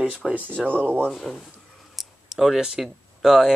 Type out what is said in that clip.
Base plates, these are little ones, and ODST.